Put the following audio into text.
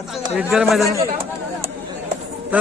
रेटघर मैदान. तर.